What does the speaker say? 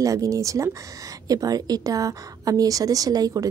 লাগিয়ে নিয়েছিলাম। এবার এটা আমি এর সাথে সেলাই করে।